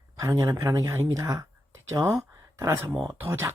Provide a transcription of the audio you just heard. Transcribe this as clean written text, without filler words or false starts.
반응량은 변하는 게 아닙니다. 됐죠? 따라서 뭐 도작.